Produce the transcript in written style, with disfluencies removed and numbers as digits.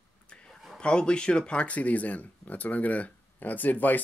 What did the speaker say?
Probably should epoxy these in. That's what I'm gonna. That's the advice.